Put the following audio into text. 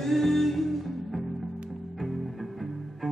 (no speech)